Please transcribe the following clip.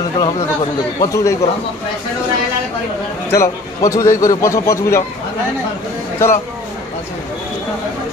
ଯେତେବେଳେ ହବ ସେତେବେଳେ କରିକି ଦେବୁ। ପଛକୁ ଯାଇ କର, ଚାଲ, ପଛକୁ ଯାଇ କରିବ, ପଛକୁ ଯାଅ, ଚାଲ।